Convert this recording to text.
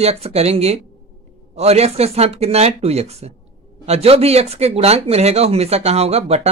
x करेंगे और x के स्थान पर कितना है 2x, और जो भी x के गुणांक में रहेगा वो हमेशा कहाँ होगा, बटा।